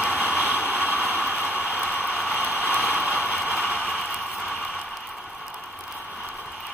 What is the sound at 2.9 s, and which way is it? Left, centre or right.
Vehicle, right.